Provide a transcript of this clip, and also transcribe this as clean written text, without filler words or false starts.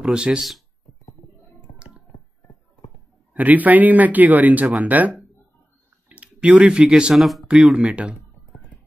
Process. रिफाइनिङमा के गरिन्छ भन्दा purification of crude metal.